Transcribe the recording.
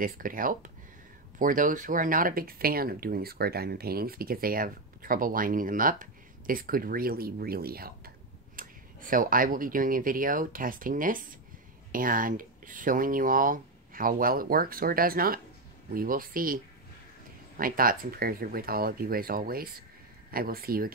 This could help. For those who are not a big fan of doing square diamond paintings because they have trouble lining them up, this could really, really help. So I will be doing a video testing this and showing you all how well it works or does not. We will see. My thoughts and prayers are with all of you as always. I will see you again.